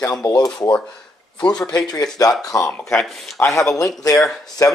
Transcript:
Down below for foodforpatriots.com, okay? I have a link there,